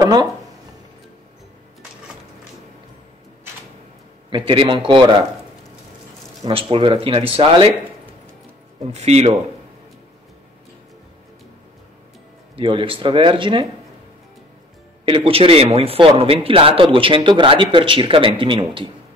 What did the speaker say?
Metteremo ancora una spolveratina di sale, un filo di olio extravergine e le cuoceremo in forno ventilato a 200 gradi per circa 20 minuti.